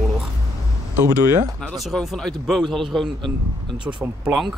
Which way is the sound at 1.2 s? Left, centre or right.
Right.